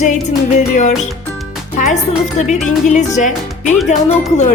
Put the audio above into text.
Eğitimi veriyor. Her sınıfta bir İngilizce, bir de anaokulu.